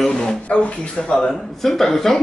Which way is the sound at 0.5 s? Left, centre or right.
Left.